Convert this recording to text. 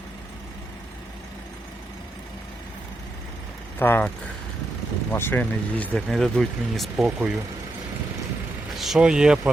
Так, тут машини їздять, не дадуть мені спокою. Що є по